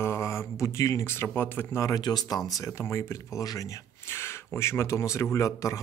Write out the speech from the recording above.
будильник срабатывать на радиостанции. Это мои предположения. В общем, это у нас регулятор.